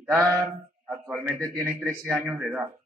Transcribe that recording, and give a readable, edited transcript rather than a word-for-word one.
Actualmente tiene 13 años de edad.